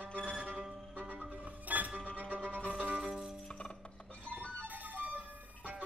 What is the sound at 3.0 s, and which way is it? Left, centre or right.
Music, centre.